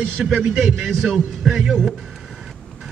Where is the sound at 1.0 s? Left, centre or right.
Centre.